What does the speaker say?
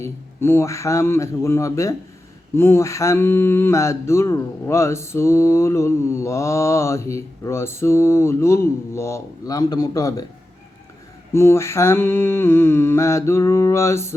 মুহাম এখন গুণ হবে মুহাম্মাদুর রাসূলুল্লাহি, রাসূলুল্লাহ, লামটা মোটা হবে। মুহাম্মাদুর।